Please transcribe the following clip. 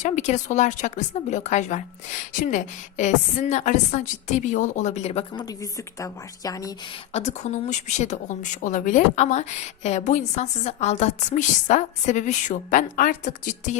Bir kere solar çakrasında blokaj var. Şimdi sizinle arasında ciddi bir yol olabilir. Bakın burada yüzük de var. Yani adı konulmuş bir şey de olmuş olabilir. Ama bu insan sizi aldatmışsa sebebi şu. Ben artık ciddiye